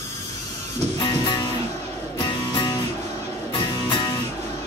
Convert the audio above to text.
(no speech)